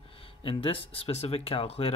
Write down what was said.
In this specific calculator,